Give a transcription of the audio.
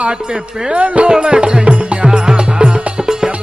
पे लुढ़कैया। जब।